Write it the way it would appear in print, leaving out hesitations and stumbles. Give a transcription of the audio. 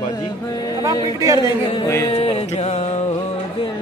अब आपको एक ढेर देंगे। जाओ।